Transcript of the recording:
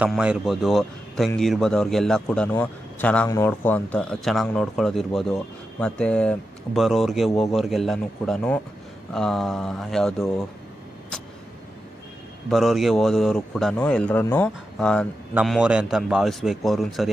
ತಮ್ಮ ಇರ್ಬೋದು, ತಂಗಿ ಇರ್ಬೋದು, ಅವ್ರಿಗೆಲ್ಲ ಕೂಡ ಚೆನ್ನಾಗಿ ನೋಡ್ಕೊಳ್ಳೋದಿರ್ಬೋದು. ಮತ್ತು ಬರೋರಿಗೆ ಹೋಗೋರ್ಗೆಲ್ಲನೂ ಕೂಡ ಯಾವುದು ಬರೋರಿಗೆ ಹೋದೋರು ಕೂಡ ಎಲ್ಲರನ್ನೂ ನಮ್ಮವರೇ ಅಂತ ಭಾವಿಸ್ಬೇಕು. ಅವ್ರನ್ನ ಸರಿ.